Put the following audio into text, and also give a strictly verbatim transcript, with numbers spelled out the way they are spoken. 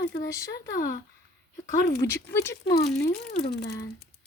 Arkadaşlar da. Ya kar vıcık vıcık mı anlayamıyorum ben.